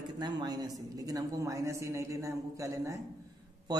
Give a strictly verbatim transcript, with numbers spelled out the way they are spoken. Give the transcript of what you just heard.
कितना है, माइनस ए, लेकिन हमको माइनस ए नहीं लेना है, हमको क्या लेना है,